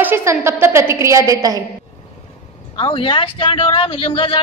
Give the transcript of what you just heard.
अशी संतप्त प्रतिक्रिया देत आहेत. अहो, ह्या स्टँडवर आम्ही लिमगा.